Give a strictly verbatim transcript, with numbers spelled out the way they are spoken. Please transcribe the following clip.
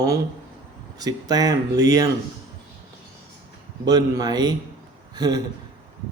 สิบแต้มเรียง เบิ้ลไหม